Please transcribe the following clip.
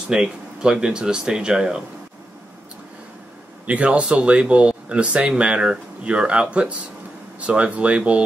Snake plugged into the StageIO. You can also label in the same manner your outputs. So I've labeled